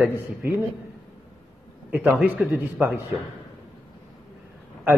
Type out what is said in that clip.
La discipline est en risque de disparition. À